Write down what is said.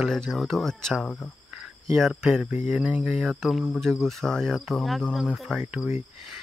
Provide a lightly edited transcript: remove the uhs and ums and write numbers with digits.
चले जाओ तो अच्छा होगा। यार फिर भी ये नहीं गया तो मुझे गुस्सा आया, तो हम दोनों में फ़ाइट हुई।